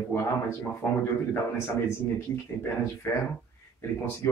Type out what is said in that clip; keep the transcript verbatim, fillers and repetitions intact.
Voar, mas de uma forma ou de outra ele estava nessa mesinha aqui que tem pernas de ferro. Ele conseguiu.